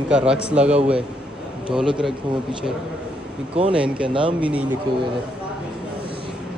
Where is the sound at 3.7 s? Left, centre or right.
Centre.